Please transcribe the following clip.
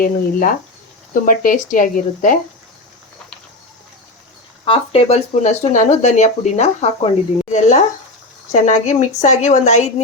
ಏನೂ ಇಲ್ಲ, ತುಂಬ ಟೇಸ್ಟಿಯಾಗಿರುತ್ತೆ. ಹಾಫ್ ಟೇಬಲ್ ಸ್ಪೂನಷ್ಟು ನಾನು ಧನಿಯಾ ಪುಡಿನ ಹಾಕ್ಕೊಂಡಿದ್ದೀನಿ. ಇದೆಲ್ಲ ಚೆನ್ನಾಗಿ ಮಿಕ್ಸ್ ಆಗಿ ಒಂದು 5.